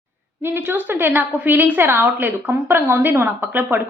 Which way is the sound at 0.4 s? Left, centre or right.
Right.